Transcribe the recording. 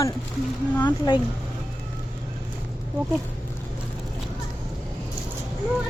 Not like okay. No.